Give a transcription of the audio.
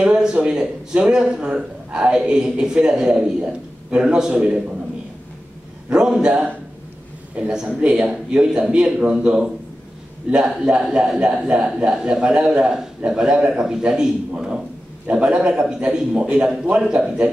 Ver sobre otras esferas de la vida, pero no sobre la economía. Ronda en la Asamblea, y hoy también rondó, la palabra capitalismo, ¿no? La palabra capitalismo, el actual capitalismo.